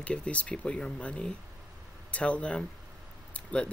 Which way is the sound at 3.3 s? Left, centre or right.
Centre.